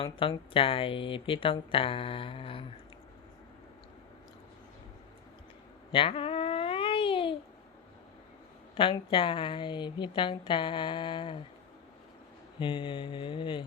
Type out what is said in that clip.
องต้องใจ พี่ต้องตา ยาย ตั้งใจ พี่ตั้งตา เฮ้ย